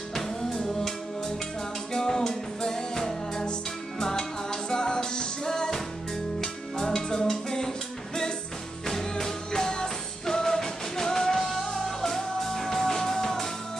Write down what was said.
Oh, and time's going fast. My eyes are shut. I don't think this can last. Oh, no.